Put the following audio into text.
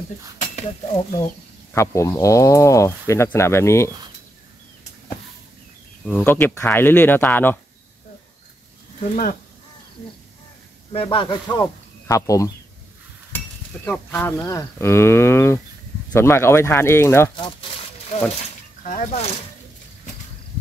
จะออกดอก ครับผมอ๋อเป็นลักษณะแบบนี้ก็เก็บขายเรื่อยๆนะตาเนาะ ส่วนมาก แม่บ้านเขาชอบ ครับผม เขาชอบทานนะ ส่วนมากก็เอาไว้ทานเองเนาะ ครับก็ขายบ้าง